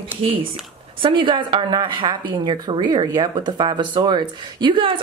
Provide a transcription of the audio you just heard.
Peace. Some of you guys are not happy in your career. Yep, with the Five of Swords. You guys